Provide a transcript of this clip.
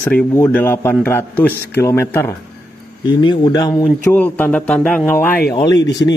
1800 km. Ini udah muncul tanda-tanda ngelai oli di sini.